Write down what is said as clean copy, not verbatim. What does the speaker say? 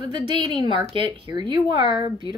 The dating market, here you are, beautiful.